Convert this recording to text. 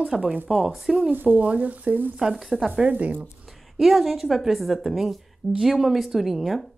Um sabão em pó, se não limpou, olha, você não sabe o que você tá perdendo. E a gente vai precisar também de uma misturinha.